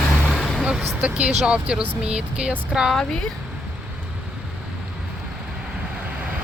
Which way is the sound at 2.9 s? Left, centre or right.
Centre.